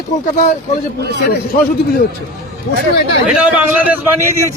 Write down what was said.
কলকাতা কলেজে সরস্বতী পুজো হচ্ছে। এটাও বাংলাদেশ বানিয়ে দিয়েছে।